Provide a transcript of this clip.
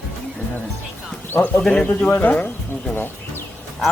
ধরেন। ওকে লেপে জুবাইদা।